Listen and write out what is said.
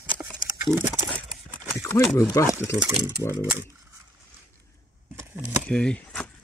Ooh, they're quite robust little things, by the way. Okay.